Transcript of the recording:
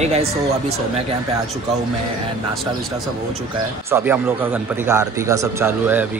Guys, सो अभी सौम्या के यहाँ पे आ चुका हूँ मैं एंड नाश्ता वाश्ता सब हो चुका है। सो अभी हम लोग का गणपति का आरती का सब चालू है। अभी।